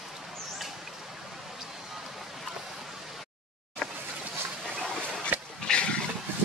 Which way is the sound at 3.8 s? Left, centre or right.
Centre.